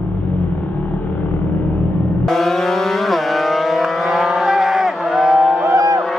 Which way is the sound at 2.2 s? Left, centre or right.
Centre.